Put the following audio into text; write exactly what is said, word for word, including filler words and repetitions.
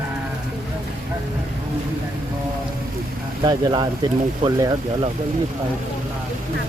ได้เวลาอันเป็นมงคลแล้ว เดี๋ยวเราก็รีบไป